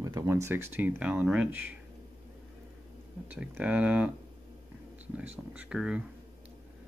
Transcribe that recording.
With a 1/16 Allen wrench. I'll take that out. It's a nice long screw.